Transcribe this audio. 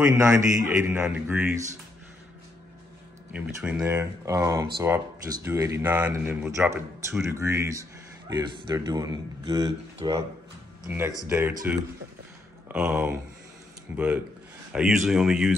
90, 89 degrees in between there. So I'll just do 89 and then we'll drop it 2 degrees if they're doing good throughout the next day or two. But I usually only use